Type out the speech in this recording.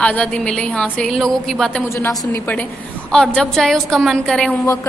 आज़ादी मिले यहाँ से, इन लोगों की बातें मुझे ना सुननी पड़े और जब चाहे उसका मन करे होमवर्क।